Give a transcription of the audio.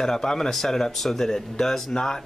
I'm going to set it up so that it does not